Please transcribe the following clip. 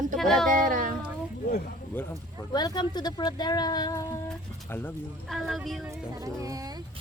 To Pradera. Welcome to Pradera. Welcome to the Pradera. I love you. I love you. Thank you.